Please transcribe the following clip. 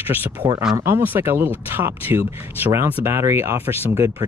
Support arm, almost like a little top tube, surrounds the battery, offers some good